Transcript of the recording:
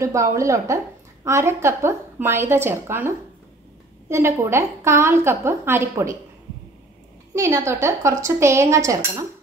ഒരു ബൗളിലോട്ട് 1/2 കപ്പ് മൈദ ചേർക്കാണ്. ഇതിന്റെ കൂടെ 1/4 കപ്പ് അരിപ്പൊടി. ഇനി ഇതിനകത്തോട്ട് കുറച്ച് തേങ്ങ ചേർക്കണം.